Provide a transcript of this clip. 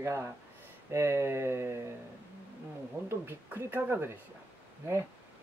が、もう本当びっくり価格ですよ。ね。